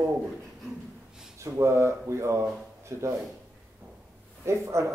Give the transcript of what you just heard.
Forward to where we are today. If and